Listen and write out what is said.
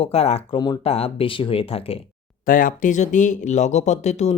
পোকার আক্রমণটা বেশি হয়ে থাকে। তাই আপনি যদি লগো পদ্ধতি।